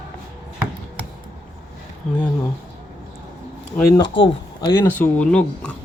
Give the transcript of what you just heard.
Ayan oh. Ay nako, ayun nasunog.